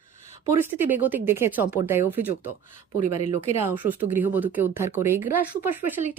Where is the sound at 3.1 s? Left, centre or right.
Centre.